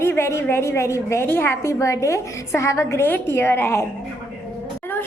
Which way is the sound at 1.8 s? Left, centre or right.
Left.